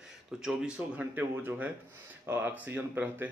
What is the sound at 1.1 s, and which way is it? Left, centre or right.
Speech, right.